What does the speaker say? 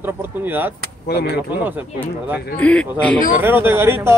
Otra oportunidad también los conocen, pues, ¿verdad? Sí, sí. O sea, los guerreros de Garita.